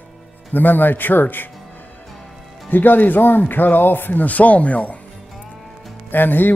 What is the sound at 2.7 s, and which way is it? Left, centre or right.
Speech, left.